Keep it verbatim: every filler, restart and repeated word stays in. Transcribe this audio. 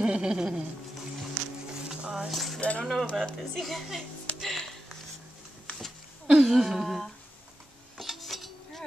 Oh, I don't know about this, you guys. Uh,